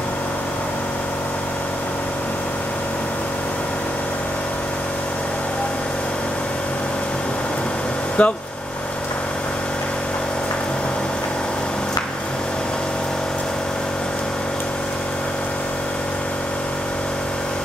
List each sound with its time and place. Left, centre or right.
8.2 s speech: centre